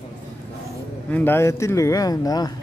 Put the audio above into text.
Nrad yog tij lwm nrad.